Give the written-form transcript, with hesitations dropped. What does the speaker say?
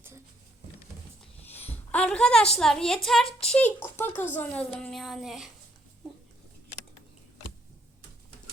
Arkadaşlar, yeter ki kupa kazanalım yani.